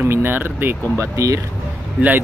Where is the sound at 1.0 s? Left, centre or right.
Right.